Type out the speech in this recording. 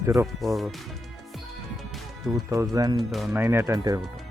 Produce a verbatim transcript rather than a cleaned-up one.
Zero four two thousand nine eight ಅಂತ ಹೇಳ್ಬಿಟ್ಟು.